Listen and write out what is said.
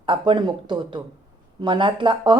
आपण मुक्त होतो. मनातला.